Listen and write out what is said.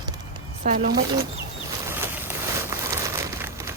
ใส่ลงไปอีก